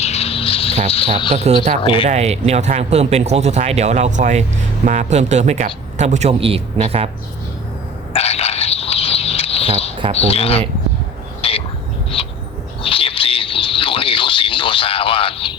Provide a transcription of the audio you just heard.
ครับครับก็คือถ้าปู่ได้แนวทางเพิ่มเป็นโค้งสุดท้ายเดี๋ยวเราคอยมาเพิ่มเติมให้กับท่านผู้ชมอีกนะครับ ได้ได้ ครับครับปู่ยังไง FC รู้หนี้รู้สินอุตส่าห์ว่า